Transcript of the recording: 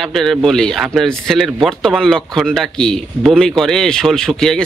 আপনার বলি, আপনার ছেলের বর্তমান লক্ষণটা কি? বমি করে, শোল শুকিয়ে গেছে?